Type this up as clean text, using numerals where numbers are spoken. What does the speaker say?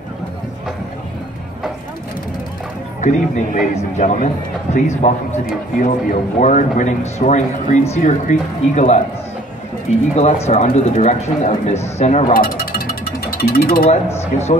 Good evening, ladies and gentlemen. Please welcome to the field the award-winning Soaring Cedar Creek Eaglettes. The Eaglettes are under the direction of Miss Senna Robbins. The Eaglettes